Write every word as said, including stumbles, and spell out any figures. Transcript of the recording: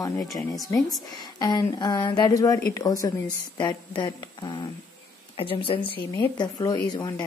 One-way drainage means, and uh, that is what it also means that that um, assumptions he made, the flow is one.